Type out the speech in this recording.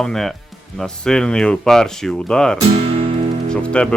На сильний перший удар, щоб в тебе.